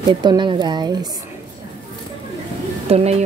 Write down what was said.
Ito na guys. Ito na.